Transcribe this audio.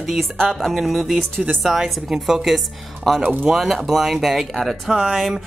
These up. I'm gonna move these to the side so we can focus on one blind bag at a time.